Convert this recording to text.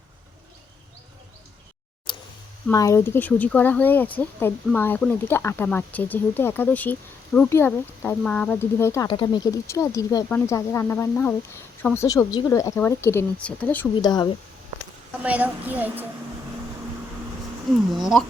মায়ের ওইদিকে সুজি করা হয়ে গেছে, তাই মা এখন এদিকে আটা মাখছে। যেহেতু একাদশী রুটি হবে, তাই মা আবার দিদিভাইকে আটাটা মেখে দিচ্ছিলো। আর দিদিভাই মানে যা যা রান্না বান্না হবে সমস্ত সবজিগুলো একেবারে কেটে নিচ্ছে, তাহলে সুবিধা হবে। আমার দেখো কি হয়েছে। মক।